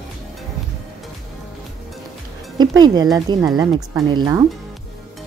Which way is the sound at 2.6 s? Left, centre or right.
Centre.